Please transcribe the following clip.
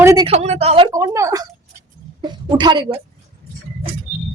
করে দেখাবো না তো আবার কর না, উঠা একবার।